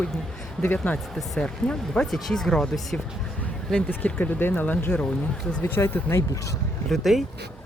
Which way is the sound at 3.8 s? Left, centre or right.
Left.